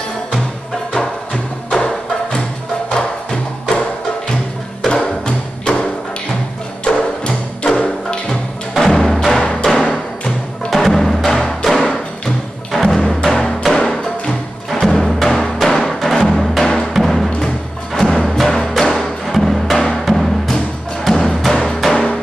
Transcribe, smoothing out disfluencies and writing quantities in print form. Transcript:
(no speech)